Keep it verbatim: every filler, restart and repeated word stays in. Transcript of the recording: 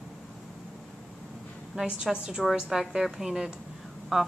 Nice chest of drawers back there painted off.